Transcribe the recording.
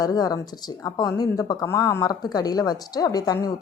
அருக ஆரம்பிச்சிருச்சு. அப்போ வந்து இந்த பக்கமாக மரத்துக்கு அடியில் வச்சுட்டு அப்படியே தண்ணி ஊற்ற.